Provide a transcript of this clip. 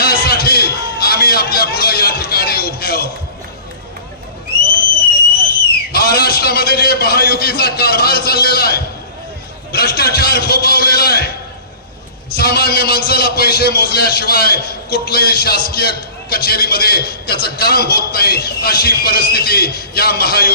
यासाठी आम्ही आपल्या पुढे या ठिकाणी उभे आहोत. महाराष्ट्रामध्ये जे महायुतीचा कारभार चाललेला आहे, भ्रष्टाचार फोफावलेला आहे, सामान्य माणसाला पैसे मोजल्याशिवाय कुठल्याही शासकीय कचेरीमध्ये त्याचं काम होत नाही, अशी परिस्थिती या महायुती.